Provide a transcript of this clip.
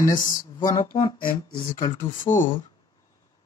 Minus 1 upon m is equal to 4.